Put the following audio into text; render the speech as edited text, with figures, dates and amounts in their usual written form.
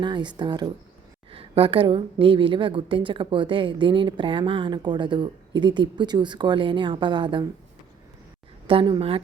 ఇస్తారు. ఒకరు నీ విలువ గుర్తించకపోతే దీనిని ప్రేమ అనకూడదు. ఇది తిప్పి చూసుకోలేని అపవాదం. తను మాట.